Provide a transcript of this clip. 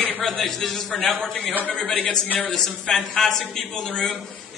Presentation. This is for networking. We hope everybody gets to meet. There's some fantastic people in the room.